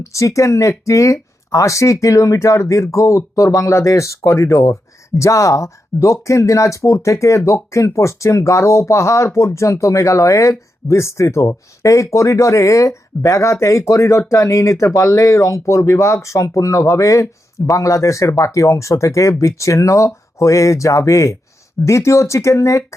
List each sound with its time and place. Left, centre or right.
0.0 s speech: left